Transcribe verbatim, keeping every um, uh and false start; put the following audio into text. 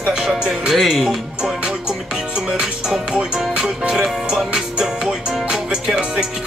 Stashat en Hey. På en hoj, kommer dit som en rysk konvoj. Fullträff, Van Nistelrooy. Konvertera sig till.